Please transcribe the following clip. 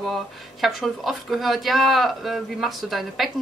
Aber ich habe schon oft gehört, ja, wie machst du deine Becken?